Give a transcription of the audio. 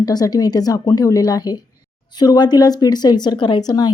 मिनिटासाठी मी इथे झाकून ठेवलेलं आहे. सुरुवातीलाच पीठ सैलसर करायचं नाही.